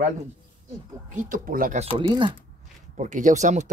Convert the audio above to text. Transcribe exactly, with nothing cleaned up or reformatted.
Un, un poquito por la gasolina, porque ya usamos.